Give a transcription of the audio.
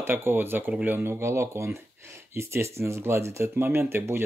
Такой вот закругленный уголок, он, естественно, сгладит этот момент и будет.